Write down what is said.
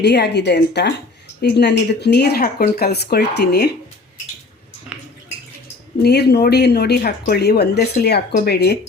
ರೆಡಿಯಾಗಿದೆ ಅಂತ. ಈಗ ನಾನು ಇದಕ್ಕೆ ನೀರು ಹಾಕ್ಕೊಂಡು ಕಲಿಸ್ಕೊಳ್ತೀನಿ. ನೀರು ನೋಡಿ ನೋಡಿ ಹಾಕ್ಕೊಳ್ಳಿ, ಒಂದೇ ಸಲ ಹಾಕ್ಕೋಬೇಡಿ.